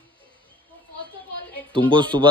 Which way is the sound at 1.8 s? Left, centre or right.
Centre.